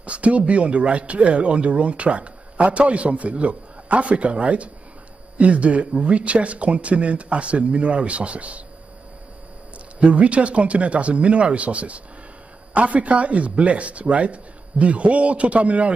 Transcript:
Still be on the wrong track. I'll tell you something. Look, Africa, right, is the richest continent as in mineral resources. The richest continent as in mineral resources. Africa is blessed, right? The whole total mineral